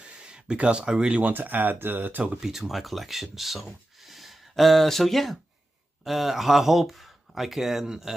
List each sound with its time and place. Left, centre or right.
0.0 s speech: right
1.2 s speech: right
2.4 s speech: centre